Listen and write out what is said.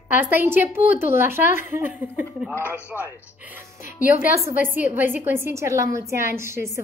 Asta e începutul, așa? Așa e. Eu vreau să vă zic un sincer la mulți ani și să